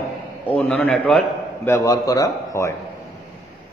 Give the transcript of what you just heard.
ও অন্যান্য নেটওয়ার্ক ব্যবহার করা হয়।